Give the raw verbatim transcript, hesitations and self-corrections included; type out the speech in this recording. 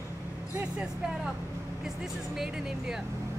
This is better because this is made in India.